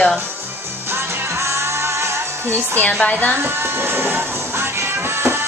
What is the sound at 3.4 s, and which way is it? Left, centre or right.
Music, right.